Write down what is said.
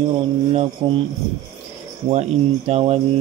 لكم، وإن توليتم.